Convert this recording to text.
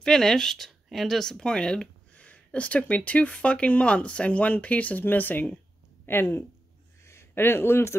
Finished and disappointed. This took me 2 fucking months and one piece is missing. And I didn't lose the